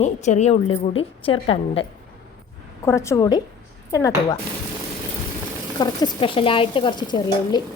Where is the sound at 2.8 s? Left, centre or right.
Centre.